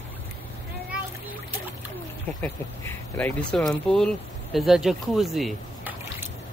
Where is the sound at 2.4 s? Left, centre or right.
Centre.